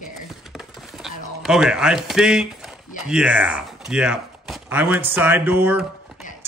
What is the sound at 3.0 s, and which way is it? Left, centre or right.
Speech, centre.